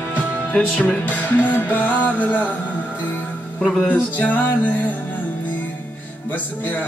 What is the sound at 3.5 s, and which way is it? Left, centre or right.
Speech, centre.